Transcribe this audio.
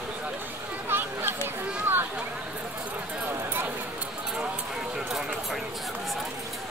Czerwone w choince.